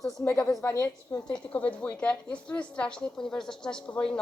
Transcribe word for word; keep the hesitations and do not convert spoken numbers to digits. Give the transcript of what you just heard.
To jest mega wyzwanie, śpimy tutaj tylko we dwójkę. Jest trochę strasznie, ponieważ zaczyna się powoli noc.